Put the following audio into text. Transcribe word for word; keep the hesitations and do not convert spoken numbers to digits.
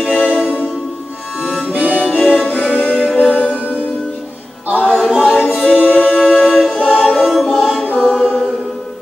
Ich will dir geben all mein Silber und mein Gold.